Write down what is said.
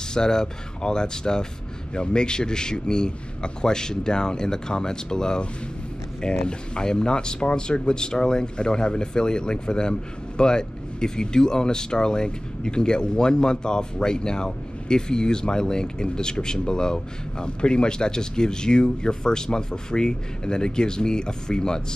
Setup, all that stuff, you know, make sure to shoot me a question down in the comments below. And I am not sponsored with Starlink. I don't have an affiliate link for them, but if you do own a Starlink, you can get 1 month off right now if you use my link in the description below. Pretty much that just gives you your first month for free, and then it gives me a free month.